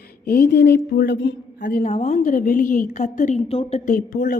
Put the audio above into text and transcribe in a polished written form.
ஏதேனைப் போலவும் அதன் அவாந்தர வெளியை கர்த்தரின் தோட்டத்தைப் போலவும்.